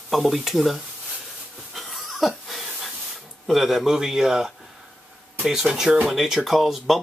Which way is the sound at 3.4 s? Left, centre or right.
Centre.